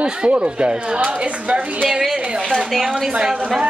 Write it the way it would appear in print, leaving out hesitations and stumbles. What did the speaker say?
Who's for those guys? It's very There is, but they only sell them in.